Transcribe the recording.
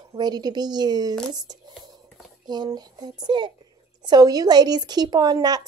Ready to be used. And that's it. So you ladies keep on not